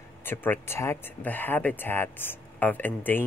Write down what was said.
To protect the habitats of endangered.